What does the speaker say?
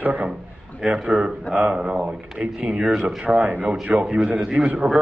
Took him after, I don't know, like 18 years of trying, no joke. He was very